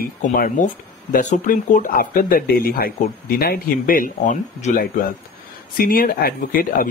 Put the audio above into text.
Kumar moved the Supreme Court after the Delhi High Court denied him bail on July 12th. Senior advocate